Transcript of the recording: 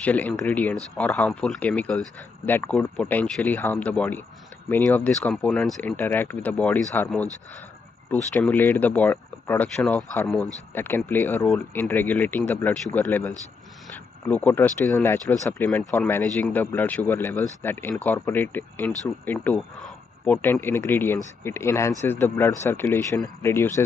Ingredients or harmful chemicals that could potentially harm the body. Many of these components interact with the body's hormones to stimulate the production of hormones that can play a role in regulating the blood sugar levels. GlucoTrust is a natural supplement for managing the blood sugar levels that incorporate into potent ingredients. It enhances the blood circulation, reduces